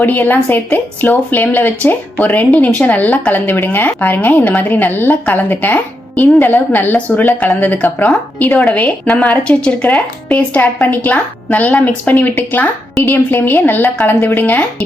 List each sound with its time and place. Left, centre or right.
0.0 s speech: left